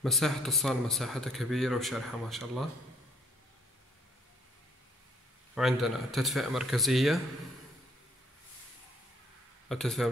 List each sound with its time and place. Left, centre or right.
0.0 s speech: centre
5.5 s speech: centre
9.7 s speech: centre